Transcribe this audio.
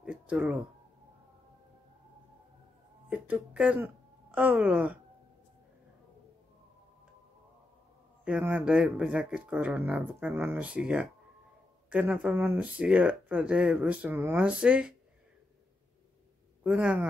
Itu loh. Itu kan Allah yang ngadain penyakit corona, bukan manusia. Kenapa manusia pada heboh semua sih? Gue nggak.